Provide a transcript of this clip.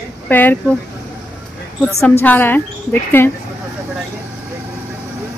पैर को कुछ समझा रहा है, देखते हैं।